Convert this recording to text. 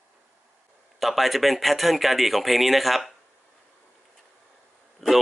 ต่อไปจะเป็น pattern การดีดของเพลงนี้นะครับ